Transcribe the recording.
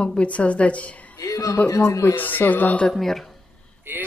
Мог быть создан этот мир?